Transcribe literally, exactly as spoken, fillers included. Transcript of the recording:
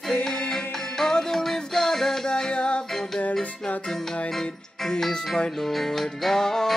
Oh, there is God that I have, oh, there is nothing I need. He is my Lord God.